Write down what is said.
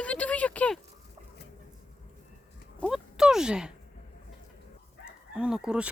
Диви, диви, яке. От уже. Воно курочка.